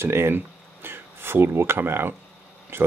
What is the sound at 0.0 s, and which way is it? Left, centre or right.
Speech, right.